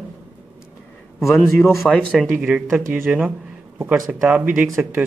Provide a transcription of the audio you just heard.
105 centigrade तक ये जो है ना वो कर सकता है। आप भी देख सकते हो।